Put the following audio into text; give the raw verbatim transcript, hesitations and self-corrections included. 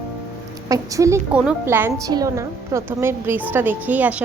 Actually কোনো plan ছিল না, প্রথমে ব্রিজটা দেখেই আসা।